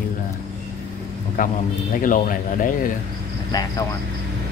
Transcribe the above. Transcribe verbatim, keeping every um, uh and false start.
Như là một công là mình lấy cái lô này là để đạt không à.